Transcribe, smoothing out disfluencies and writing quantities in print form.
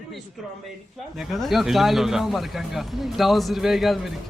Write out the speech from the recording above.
Ne kadar? Yok, daha 50 bin olmadı kanka. Daha zirveye gelmedik.